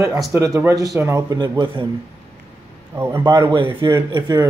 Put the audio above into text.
I stood at the register and I opened it with him. Oh, and by the way, if you're